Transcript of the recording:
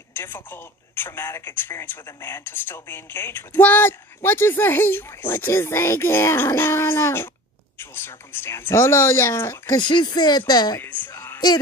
Difficult, traumatic experience with a man to still be engaged with What? What you say? What you say, girl? Hold on, hold on. Circumstances. Hold on, y'all. Because she said that it